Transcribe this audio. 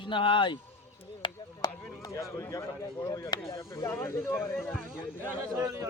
না ভাই।